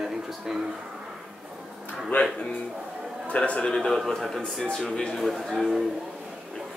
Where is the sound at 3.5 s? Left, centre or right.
Left.